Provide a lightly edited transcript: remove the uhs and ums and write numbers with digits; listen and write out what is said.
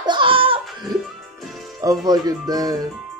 I'm fucking dead.